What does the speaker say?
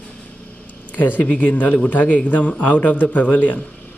कैसे भी गेंद डाले, उठा के एकदम out of the pavilion.